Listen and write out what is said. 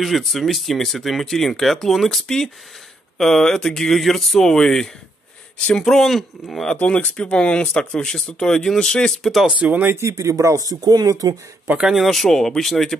Лежит совместимый с этой материнкой Athlon XP. Это гигагерцовый Sempron. Athlon XP, по-моему, с тактовой частотой 1.6. Пытался его найти, перебрал всю комнату, пока не нашел. Обычно эти